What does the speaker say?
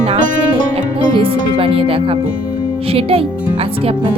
না ফেলে একটা রেসিপি বানিয়ে দেখাবো, সেটাই আজকে আপনাদের।